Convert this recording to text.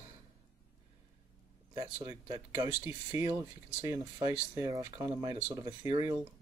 That sort of that ghosty feel, if you can see in the face there, I've kind of made it sort of ethereal.